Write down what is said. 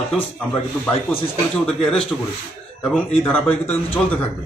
আমরা কিন্তু বাইকও সিজ করেছি, ওদেরকে অ্যারেস্টও করেছি এবং এই ধারাবাহিকতা কিন্তু চলতে থাকবে।